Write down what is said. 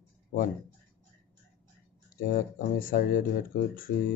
1। এতিয়া আমি চাৰিৰে ডিভাইড কৰোঁ, থ্ৰী।